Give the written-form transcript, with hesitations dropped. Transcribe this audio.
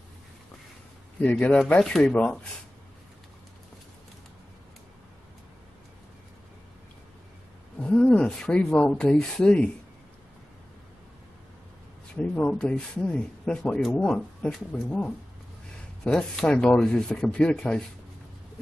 You get a battery box. Ah, 3 volt DC. 3 volt DC. That's what you want. That's what we want. So that's the same voltage as the computer case.